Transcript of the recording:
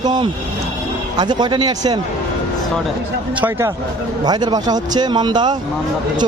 কম। আজকে কয়টা নিয়ে আসছেন? ছয়টা। ভাইদের বাসা হচ্ছে মান্দা।